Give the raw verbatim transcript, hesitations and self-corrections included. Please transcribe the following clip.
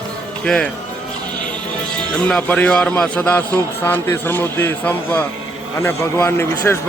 કે એમના પરિવારમાં સદા સુખ, શાંતિ, સમૃદ્ધિ, સંપ અને ભગવાનની વિશેષ.